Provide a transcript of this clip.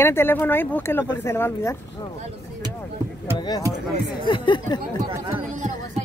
¿Tiene el teléfono ahí? Búsquelo porque se le va a olvidar. ¿Para qué?